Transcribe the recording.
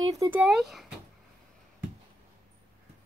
Of the day.